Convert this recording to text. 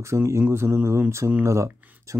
인구수는 엄청나다.